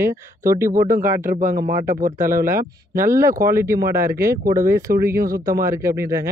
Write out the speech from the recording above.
தொட்டி போட்டும் காட்டிருப்பாங்க. மாட்டை பொறுத்த அளவில் நல்ல குவாலிட்டி மாடாக இருக்குது. கூடவே சுழியும் சுத்தமாக இருக்குது அப்படின்றாங்க.